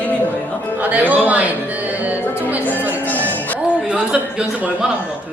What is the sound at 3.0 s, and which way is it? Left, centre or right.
Music, left.